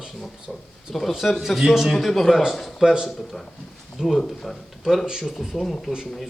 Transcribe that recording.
На посаду. Це перше. Тобто це все, що потрібно громаді. Перше питання. Друге питання. Тепер, що стосовно того, що мені